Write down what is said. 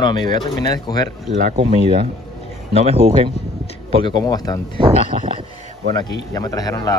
Bueno, amigos, ya terminé de escoger la comida. No me juzguen porque como bastante. Bueno, aquí ya me trajeron la